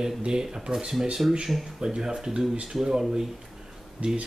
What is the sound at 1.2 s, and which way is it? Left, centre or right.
Speech, right.